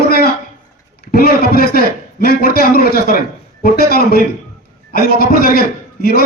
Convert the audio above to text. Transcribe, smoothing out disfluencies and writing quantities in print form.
ఎవరినైనా పిల్లలు తప్పు చేస్తే మేము కొడితే అందరూ వచ్చేస్తారని కొట్టే కాలం పోయింది. అది ఒకప్పుడు జరిగేది. ఈ రోజు.